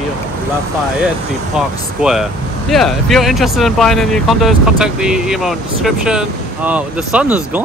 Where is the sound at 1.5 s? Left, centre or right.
Centre.